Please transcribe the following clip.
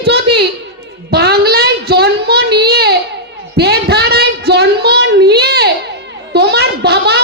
যদি বাংলায় জন্ম নিয়ে, দেধারায় জন্ম নিয়ে তোমার বাবা।